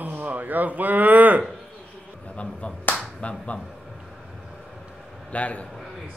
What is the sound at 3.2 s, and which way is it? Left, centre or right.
Speech, left.